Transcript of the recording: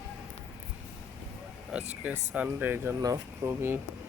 আজকে সানডে, এই জন্য খুবই।